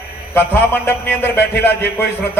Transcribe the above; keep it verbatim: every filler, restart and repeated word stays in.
કથા મંડપની અંદર બેઠેલા જે કોઈ શ્રદ્ધા.